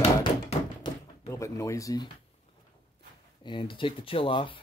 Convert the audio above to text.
A little bit noisy. And to take the chill off,